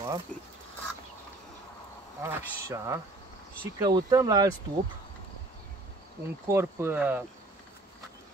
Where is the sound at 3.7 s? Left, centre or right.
Centre.